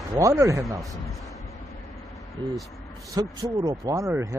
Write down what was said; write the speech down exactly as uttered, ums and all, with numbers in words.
보완을 해놨습니다. 이 석축으로 보완을 해.